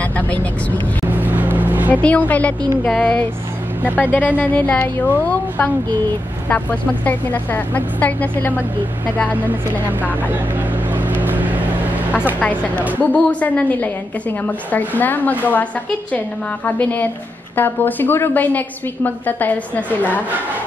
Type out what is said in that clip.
Ata by next week. Ito yung kay Latin, guys. Napadira na nila yung pang-gate. Tapos mag-start na sila mag-gate. Nag-aano na sila ng bakal. Pasok tayo sa loob. Bubuhusan na nila yan kasi nga mag-start na magawa sa kitchen ng mga cabinet. Tapos siguro by next week magta-tiles na sila.